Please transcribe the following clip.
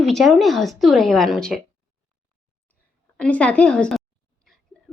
વિચારોને હસતું રહેવાનું છે અને સાથે.